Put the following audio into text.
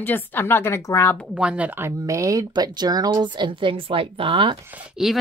I'm not going to grab one that I made, but journals and things like that. Even